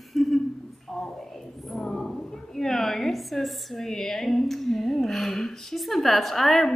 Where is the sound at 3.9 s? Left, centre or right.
Centre.